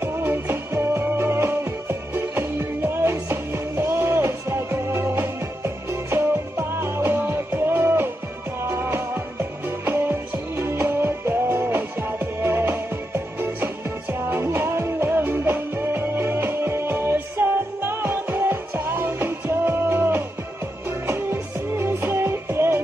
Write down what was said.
不出口，一人湿了夏冬，就把我丢一旁。天气热的夏天，心像寒冷冬夜，什么天长地久，只是随便。